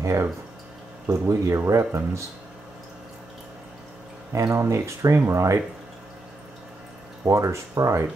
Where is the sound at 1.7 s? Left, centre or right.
Right.